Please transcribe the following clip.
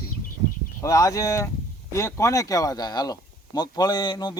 હવે આજે એ કોને કહેવા જાય? હાલો, મગફળીનું.